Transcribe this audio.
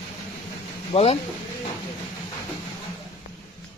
বলেন।